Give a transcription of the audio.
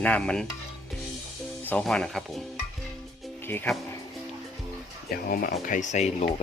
น้ำมันเซาฮ้อนนะครับผม โอเคครับ เดี๋ยวเรามาเอาไข่ใส่โหล